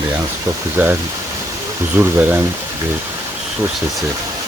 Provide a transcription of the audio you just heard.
Ambiyans, çok güzel, huzur veren bir su sesi.